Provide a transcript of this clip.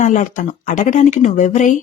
అడగడానికి నువ్వెవరే?